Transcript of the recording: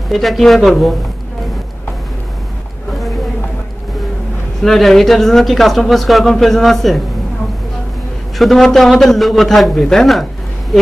এটা কিভাবে করব? স্লাইডার, এটার জন্য কি কাস্টম পোস্ট করার কোনো প্রয়োজন আছে? শুধুমাত্র আমাদের লোগো থাকবে, তাই না?